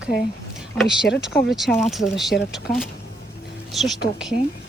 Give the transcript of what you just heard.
Okej. O, i ściereczka wleciała. Co to za ściereczka? Trzy sztuki.